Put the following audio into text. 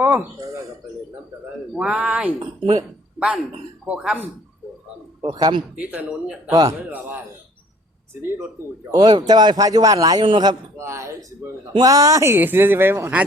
ได้ก็ไปเล่นน้ำจะได้ ว้าย มือ บ้านโคคำ โอ้ค ติดถนนเนี่ย ว่า ดังเลยละบ้านสินี้รถตู้จอด ำโอ้ยแต่ว่าพระอยู่บ้านหลายอยู่เนาะครับ หลายสิเบิ่งครับ ว้ายเดี๋ยวสิไปหา